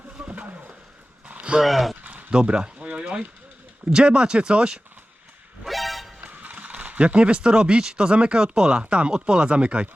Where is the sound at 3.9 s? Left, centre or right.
Centre.